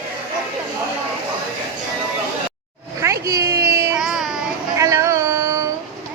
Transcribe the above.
Hi, Gibbs! Hi. Hello!